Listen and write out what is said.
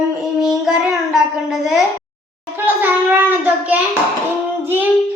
മീൻകറി ഉണ്ടാക്കേണ്ടത്. അതിലേക്കുള്ള സാധനങ്ങളാണ് ഇതൊക്കെ. ഇഞ്ചിയും.